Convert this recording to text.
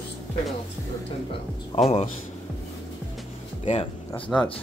10 ounces or 10 pounds. Almost. Damn, that's nuts.